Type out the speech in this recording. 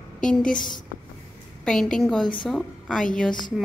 In this painting also I use